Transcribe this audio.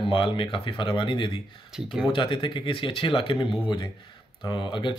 माल में काफ़ी फरावानी दे दी। तो वो चाहते थे कि किसी अच्छे इलाके में मूव हो जाएं। तो अगर।